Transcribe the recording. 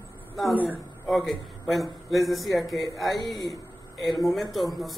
No, no. Ok, bueno, les decía que hay el momento, no sé.